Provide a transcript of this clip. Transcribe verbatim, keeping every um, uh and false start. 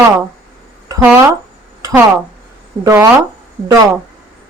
ঠ, ঠ, ড, ড।